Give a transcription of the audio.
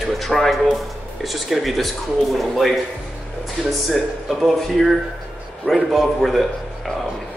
To a triangle. It's just going to be this cool little light that's going to sit above here, right above where the